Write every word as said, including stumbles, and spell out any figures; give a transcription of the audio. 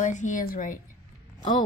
But he is right. Oh.